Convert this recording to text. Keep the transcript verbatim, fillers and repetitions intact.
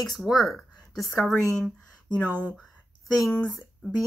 Takes work, discovering, you know, things, being